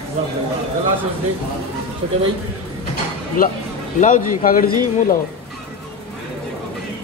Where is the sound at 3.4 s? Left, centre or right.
Left.